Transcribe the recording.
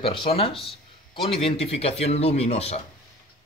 Personas con identificación luminosa.